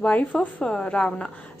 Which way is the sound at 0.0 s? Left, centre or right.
Centre.